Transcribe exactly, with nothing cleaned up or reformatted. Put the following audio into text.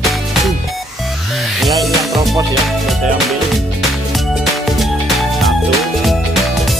Ya, ini yang keropos ya, sudah saya ambil satu.